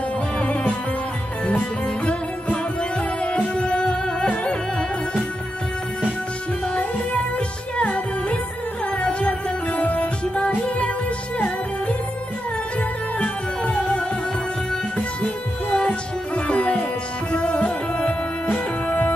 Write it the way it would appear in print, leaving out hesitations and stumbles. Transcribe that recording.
已经阮看袂著。心爱的为啥物你输我这艰苦？心爱的为啥物你输我这艰苦？心肝唱过笑。